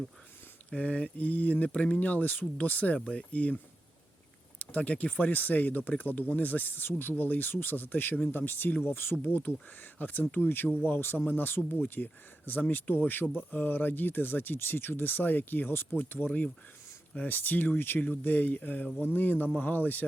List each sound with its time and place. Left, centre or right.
0.8 s speech: left
4.6 s speech: left
18.2 s speech: left